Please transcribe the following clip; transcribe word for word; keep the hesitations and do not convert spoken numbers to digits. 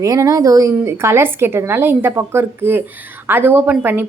வேணும்னா இதோ இந்த கலர்ஸ் கேட்டதுனால இந்த பக்கம் இருக்குது, அது ஓப்பன் பண்ணி.